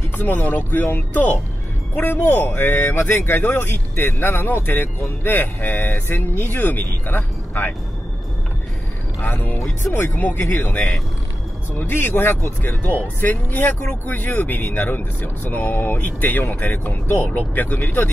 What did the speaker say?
いつもの64と、これも、まあ、前回同様 1.7 のテレコンで、1020ミリかな。はい。いつも行くモーケンフィールドね、その D500 をつけると1260ミリになるんですよ。その 1.4 のテレコンと600ミリと